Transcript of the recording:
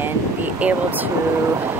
And be able to